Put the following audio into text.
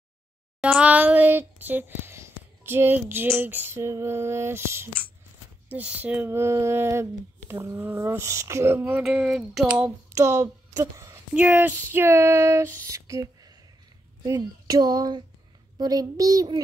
Solid, jig, jig, sibila, sibila, skibidi, dop, dop, dop, yes, yes, dop, but it beat.